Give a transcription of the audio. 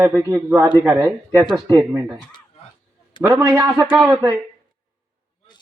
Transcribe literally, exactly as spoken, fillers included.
पैकी एक जो अधिकारी आहे त्याचं स्टेटमेंट आहे. बरं, मग हे असं का होतंय?